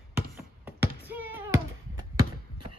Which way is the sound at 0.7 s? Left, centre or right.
Centre.